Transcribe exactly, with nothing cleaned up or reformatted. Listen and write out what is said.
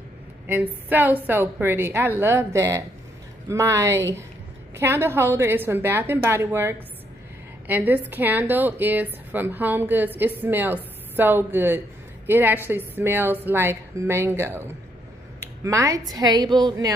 And so, so pretty. I love that. My candle holder is from Bath and Body Works. And this candle is from HomeGoods. It smells so good. It actually smells like mango. My table now.